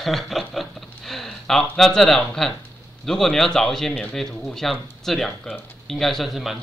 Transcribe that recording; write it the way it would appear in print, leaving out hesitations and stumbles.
好，那再来我们看，如果你要找一些免费图库，像这两个应该算是蛮。